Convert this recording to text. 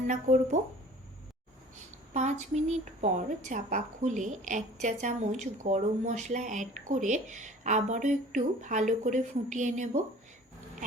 রান্না করব। 5 মিনিট পর চাপা খুলে 1 চা চামচ গরম মশলা অ্যাড করে আবারও একটু ভালো করে ফুটিয়ে নেব।